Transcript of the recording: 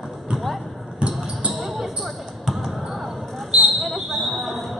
What? It's 4K. And it's less than 6.